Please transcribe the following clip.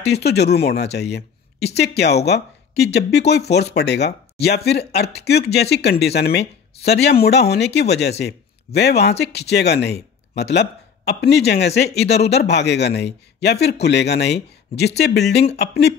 Inch तो जरूर मोड़ना चाहिए। इससे क्या होगा कि जब भी कोई फोर्स पड़ेगा या फिर अर्थक्वेक जैसी कंडीशन में सरिया मुड़ा होने की वजह से वह वहां से खिंचेगा नहीं, मतलब अपनी जगह से इधर उधर भागेगा नहीं या फिर खुलेगा नहीं, जिससे बिल्डिंग अपनी।